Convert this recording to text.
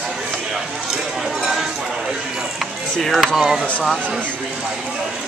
See, here's all the sauces.